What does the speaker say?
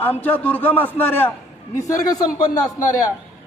आमच्या दुर्गम असणाऱ्या, निसर्गसंपन्न असणाऱ्या.